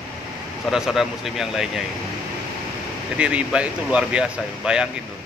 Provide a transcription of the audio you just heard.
Saudara-saudara muslim yang lainnya ini. Jadi riba itu luar biasa ya, bayangin tuh.